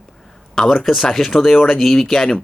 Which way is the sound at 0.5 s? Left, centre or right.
Centre.